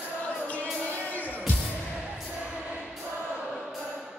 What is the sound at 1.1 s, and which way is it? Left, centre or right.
Music, left.